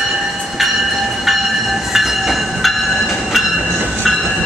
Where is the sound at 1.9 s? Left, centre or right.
Centre.